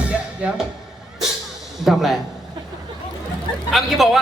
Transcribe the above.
เดี๋ยว ทำอะไร อ่ะเมื่อกี้บอกว่า